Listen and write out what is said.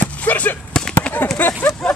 Finish it!